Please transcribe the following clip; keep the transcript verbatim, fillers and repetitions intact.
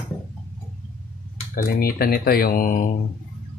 Kalimitan nito yung